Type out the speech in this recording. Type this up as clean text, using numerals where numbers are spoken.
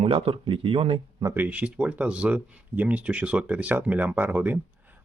Акумулятор літій-іонний на 3,6 вольта з ємністю 650 мАч.